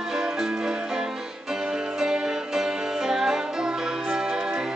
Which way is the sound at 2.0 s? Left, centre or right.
Centre.